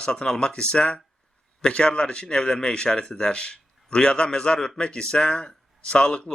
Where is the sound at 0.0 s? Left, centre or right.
Left.